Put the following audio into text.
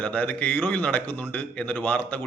അതായത് കെയ്റോയിൽ നടക്കുന്നുണ്ട് എന്നൊരു വാർത്ത.